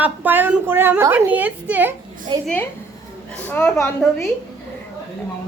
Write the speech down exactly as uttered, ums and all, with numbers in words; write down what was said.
আপ্যায়ন করে আমাকে নিয়ে এসছে এই যে আমার বান্ধবী।